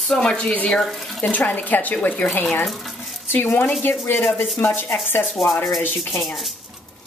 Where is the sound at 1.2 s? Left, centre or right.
Left.